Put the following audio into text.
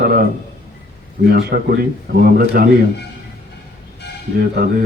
তারা, আমি আশা করি এবং আমরা জানি যে তাদের।